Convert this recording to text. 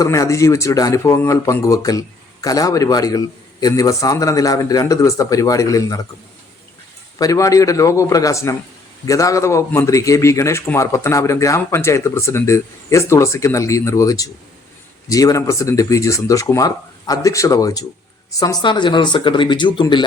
അതിജീവിച്ചവരുടെ അനുഭവങ്ങൾ പങ്കുവെക്കൽ, കലാപരിപാടികൾ എന്നിവ സാന്ത്വന നിലാവിന്റെ 2 ദിവസത്തെ പരിപാടികളിൽ നടക്കും. പരിപാടിയുടെ ലോഗോ പ്രകാശനം ഗതാഗത വകുപ്പ് മന്ത്രി കെ.ബി. ഗണേഷ് കുമാർ പത്തനാപുരം ഗ്രാമപഞ്ചായത്ത് പ്രസിഡന്റ് എസ് തുളസിക്ക് നൽകി നിർവഹിച്ചു. ജീവനം president PG. Santhosh Kumar അധ്യക്ഷത വഹിച്ചു. സംസ്ഥാന ജനറൽ സെക്രട്ടറി ബിജു തുണ്ടിൽ.